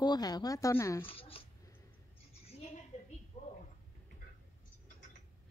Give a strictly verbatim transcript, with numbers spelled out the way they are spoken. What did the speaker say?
Cô hả hoa to nè.